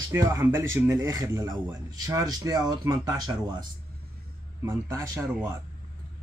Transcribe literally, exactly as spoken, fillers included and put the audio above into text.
تاعه حنبلش من الآخر للأول. ال charge تاعه ثمانية عشر واط، ثمانية عشر واط.